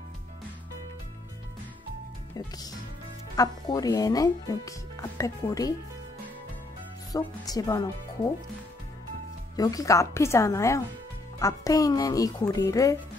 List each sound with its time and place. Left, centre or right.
2.3 s speech: centre
7.1 s speech: centre
9.6 s speech: centre